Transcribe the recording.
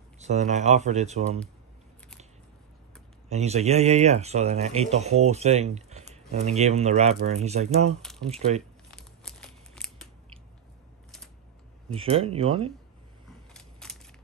So then I offered it to him. And he's like, yeah, yeah, yeah. So then I ate the whole thing and then gave him the wrapper. And he's like, no, I'm straight. You sure? You want it?